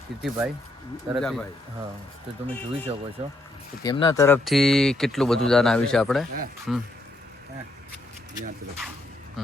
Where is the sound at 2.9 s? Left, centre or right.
Right.